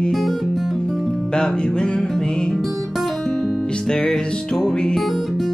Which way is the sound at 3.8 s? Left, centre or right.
Centre.